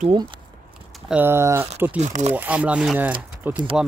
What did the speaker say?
Tot timpul am la mine, tot timpul am.